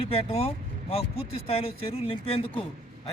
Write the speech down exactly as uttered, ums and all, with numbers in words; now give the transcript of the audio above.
పెట్టము మాకు పూర్తి స్థాయిలో చెరువులు నింపేందుకు.